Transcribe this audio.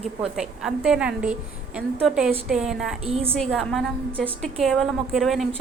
మగ్గిపోతాయి. అంతేనండి, ఎంతో టేస్టీ అయినా ఈజీగా మనం జస్ట్ కేవలం ఒక 20 నిమిషాలు.